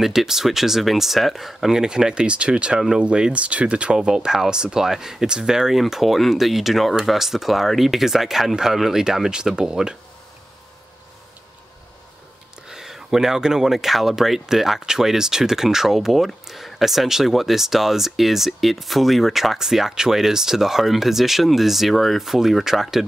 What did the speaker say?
The dip switches have been set. I'm going to connect these two terminal leads to the 12 volt power supply. It's very important that you do not reverse the polarity because that can permanently damage the board. We're now going to want to calibrate the actuators to the control board. Essentially what this does is it fully retracts the actuators to the home position, the zero fully retracted.